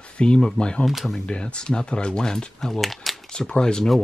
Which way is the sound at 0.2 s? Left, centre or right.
Centre.